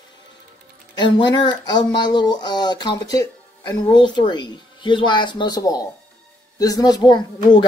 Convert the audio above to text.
And winner of my little competition, and rule 3. Here's why I asked most of all. This is the most important rule, guys.